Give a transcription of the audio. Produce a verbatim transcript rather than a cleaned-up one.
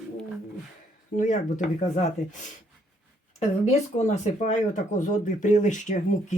Ну, як би тобі казати, в миску насипаю тако зо дві прилище муки.